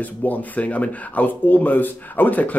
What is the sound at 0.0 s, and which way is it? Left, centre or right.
Speech, left.